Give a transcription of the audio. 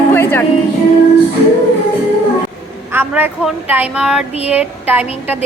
হয়ে যাক। আমরা এখন টাইমার দিয়ে টাইমিংটা।